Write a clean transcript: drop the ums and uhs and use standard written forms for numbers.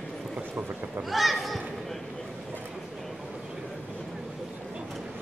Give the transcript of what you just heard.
Это что за каталог?